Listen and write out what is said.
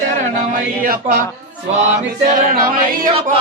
శరణమయ్యప్ప స్వామి శరణమయ్యప్ప.